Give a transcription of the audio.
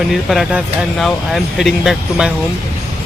Paneer parathas and now I am heading back to my home.